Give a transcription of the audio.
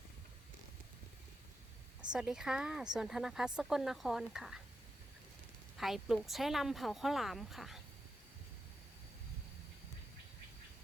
สวัสดีค่ะสวนธนพัฒน์สกลนครค่ะ ไผ่ปลูกใช้ลำเผาข้าวหลามค่ะ